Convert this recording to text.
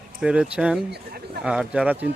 পেরেছেন। আর যারা চিনতে